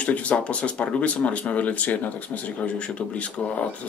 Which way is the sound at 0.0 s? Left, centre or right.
Left.